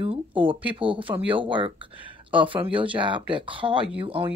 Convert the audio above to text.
Or people from your work or from your job that call you on.